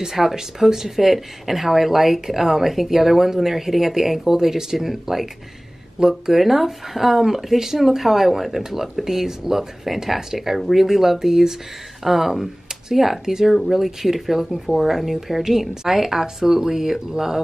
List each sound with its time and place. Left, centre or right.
0.0 s speech: centre
13.2 s speech: centre
13.7 s speech: centre